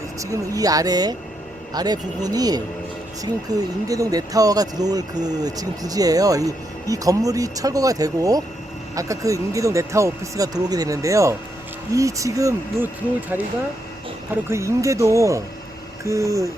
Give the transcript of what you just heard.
지금 이 아래 부분이 지금 그 인계동 네타워가 들어올 그 지금 부지예요. 이 건물이 철거가 되고 아까 그 인계동 네타워 오피스가 들어오게 되는데요. 이 지금 요 들어올 자리가 바로 그 인계동 그